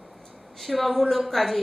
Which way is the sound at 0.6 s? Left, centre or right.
Centre.